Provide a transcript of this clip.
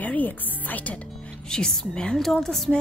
Very excited. She smelled all the smells.